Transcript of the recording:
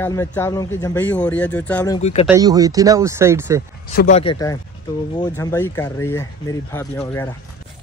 में चावलों की झंबई हो रही है, जो चावलों की कटाई हुई थी ना उस साइड से सुबह के टाइम, तो वो झंबई कर रही है मेरी भाभियाँ वगैरह।